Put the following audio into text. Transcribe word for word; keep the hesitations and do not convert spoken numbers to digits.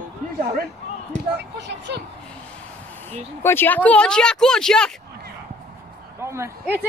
Here's Aaron. Here's Aaron. Go on, Jack. Go on, Jack. Go on, Jack. It's